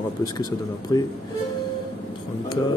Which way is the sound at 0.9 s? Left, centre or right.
Centre.